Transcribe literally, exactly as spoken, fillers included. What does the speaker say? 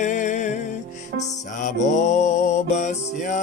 Savo.